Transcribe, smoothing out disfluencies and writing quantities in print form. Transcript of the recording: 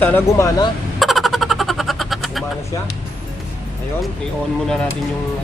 Sana gumana. Gumana siya. Ayun, i-on muna natin yung